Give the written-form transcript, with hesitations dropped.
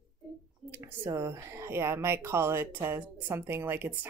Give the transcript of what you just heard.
So yeah, I might call it something like it's